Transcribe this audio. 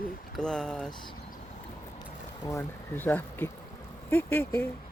Клас. Вон, жабки. Хе-хе-хе.